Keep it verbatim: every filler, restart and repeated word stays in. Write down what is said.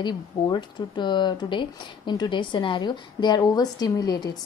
Bored to, to, today in today's scenario. They are overstimulated.